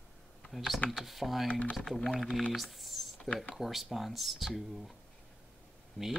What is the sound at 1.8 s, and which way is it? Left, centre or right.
Speech, centre.